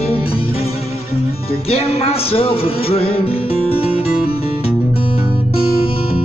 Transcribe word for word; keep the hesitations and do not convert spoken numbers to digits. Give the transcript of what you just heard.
To get myself a drink.